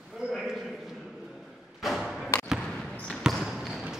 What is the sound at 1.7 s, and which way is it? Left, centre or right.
Thump, centre.